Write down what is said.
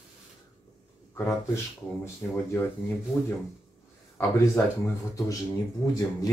Коротышку мы с него делать не будем. Обрезать мы его тоже не будем.